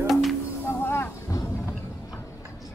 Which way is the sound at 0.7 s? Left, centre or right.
Left.